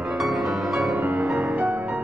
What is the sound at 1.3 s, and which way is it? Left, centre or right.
Music, centre.